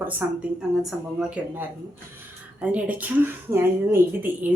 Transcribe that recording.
കുറച്ച് സംതിങ് അങ്ങനെ സംഭവങ്ങളൊക്കെ ഉണ്ടായിരുന്നു. അതിന്റെ ഇടയ്ക്കും ഞാനിരുന്ന് എഴുതി.